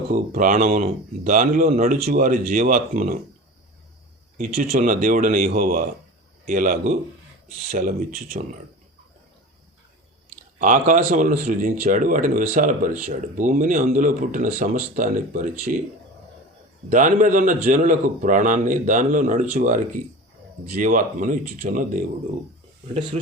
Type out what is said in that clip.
ప్రాణమును, దానిలో నడుచువారి జీవాత్మను ఇచ్చుచున్న దేవుడైన యెహోవా ఎలాగూ సెలవిచ్చుచున్నాడు. ఆకాశములను సృజించాడు, వాటిని విశాలపరిచాడు. భూమిని అందులో పుట్టిన సమస్తాన్ని పరిచి దాని మీద ఉన్న జనులకు ప్రాణాన్ని, దానిలో నడుచు వారికి జీవాత్మను ఇచ్చుచున్న దేవుడు. అంటే.